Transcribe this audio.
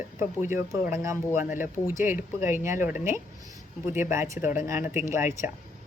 ഇപ്പോൾ പൂജവെപ്പ് തുടങ്ങാൻ പോവാന്നല്ലോ. പൂജ എടുപ്പ് കഴിഞ്ഞാൽ ഉടനെ പുതിയ ബാച്ച് തുടങ്ങുകയാണ് തിങ്കളാഴ്ച.